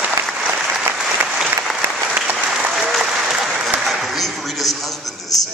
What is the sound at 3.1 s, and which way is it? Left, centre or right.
Applause, centre.